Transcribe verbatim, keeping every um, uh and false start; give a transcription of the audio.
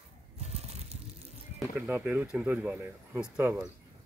ఇక్కడ నా పేరు చింతోజ్ బాలయ్య, ముస్తాబాద్.